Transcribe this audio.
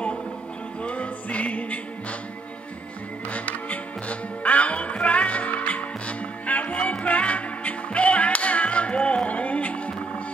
To the sea. I won't cry, I won't cry, no, I won't.